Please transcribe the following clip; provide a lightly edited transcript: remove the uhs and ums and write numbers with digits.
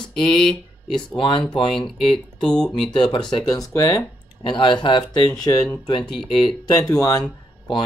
A is 1.82 meter per second square, and I have tension 21.